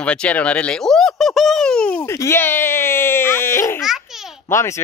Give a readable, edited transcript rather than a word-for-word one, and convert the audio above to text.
Večerjo naredili. Uhuhu! Jej! Mami si.